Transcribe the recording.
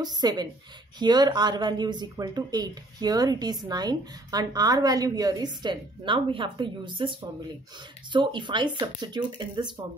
7. Here R value is equal to 8. Here it is 9 and R value here is 10. Now we have to use this formula. So if I substitute in this formula,